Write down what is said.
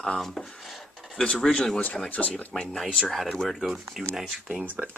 This originally was kind of like supposed to be like my nicer hat I'd wear to go do nicer things, but